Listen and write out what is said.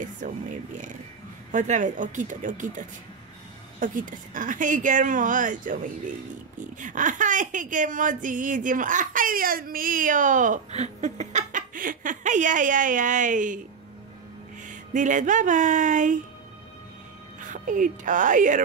Eso, muy bien. Otra vez, ojitos, ojitos. Ojitos. Ay, qué hermoso, mi baby. Ay, qué hermosísimo. Ay, Dios mío. Ay, ay, ay, ay. Diles bye bye. Ay, ay, hermoso.